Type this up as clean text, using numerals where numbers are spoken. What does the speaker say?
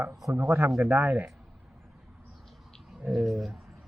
คนเขาก็ทำกันได้แหละ เออ